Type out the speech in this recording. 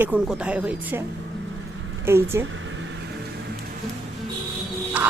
দেখুন কোথায় হয়েছে, এই যে।